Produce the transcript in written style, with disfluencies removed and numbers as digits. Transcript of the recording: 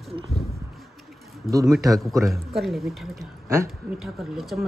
दूध मीठा है, कुकर है? कर ले मीठा बेटा। हैं? मीठा कर ले, चम्मच।